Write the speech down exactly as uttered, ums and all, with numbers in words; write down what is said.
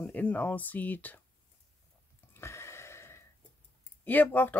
Von innen aussieht. Ihr braucht